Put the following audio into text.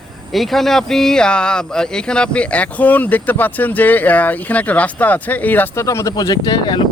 এইখানে আপনি এখন দেখতে পাচ্ছেন যে এখানে একটা রাস্তা আছে। এই রাস্তাটা আমাদের প্রজেক্টের।